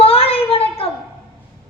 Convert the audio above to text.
மாலை வணக்கம்.